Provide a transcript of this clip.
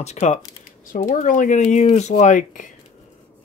Cup. So we're only going to use like